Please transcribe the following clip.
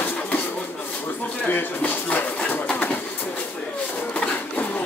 Костик, печень еще раз.